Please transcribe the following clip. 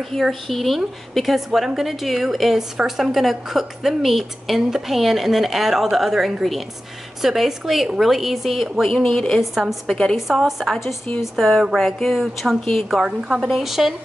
Here heating, because what I'm going to do is first I'm going to cook the meat in the pan and then add all the other ingredients. So basically, really easy. What you need is some spaghetti sauce. I just use the Ragu Chunky Garden combination.